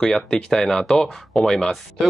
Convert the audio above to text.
くやっていきたいなと思います。という